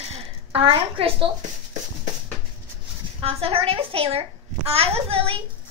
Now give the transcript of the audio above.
I am Crystal. Also, her name is Taylor. I was Lily.